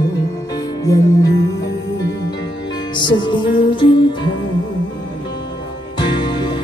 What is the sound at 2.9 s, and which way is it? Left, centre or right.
Music, centre.